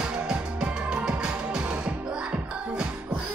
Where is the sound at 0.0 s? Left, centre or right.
Centre.